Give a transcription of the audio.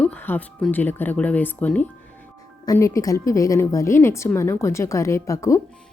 Half spoon జీలకర్ర కూడా వేసుకొని అన్నిటిని కలిపి వేగనివ్వాలి. నెక్స్ట్ మనం కొంచెం కరివేపాకు,